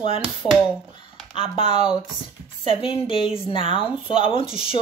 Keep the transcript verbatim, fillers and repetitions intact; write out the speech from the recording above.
One for about seven days now, so I want to show.